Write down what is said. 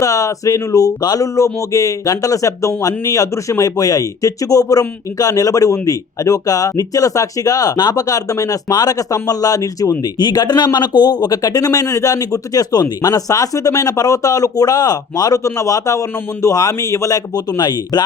శ్రేణులు, గాలుల్లో మోగే గంటల శబ్దం అన్నీ అదృశ్యమైపోయాయి. చర్చి గోపురం ఇంకా నిలబడి ఉంది. అది ఒక నిశ్చల సాక్షిగా, జ్ఞాపకార్థమైన స్మారక స్తంభంలా నిలిచి ఉంది. ఈ ఘటన మనకు ఒక కఠినమైన నిజాన్ని గుర్తు చేస్తోంది. మన శాశ్వతమైన పర్వతాలు కూడా మారుతున్న వాతావరణం ముందు హామీ ఇవ్వలేకపోతున్నాయి.